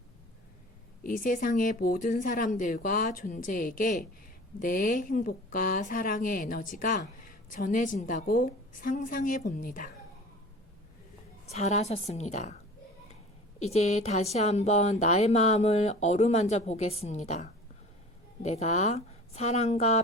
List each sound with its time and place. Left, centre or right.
1.0 s speech: left
11.4 s speech: left
13.6 s speech: left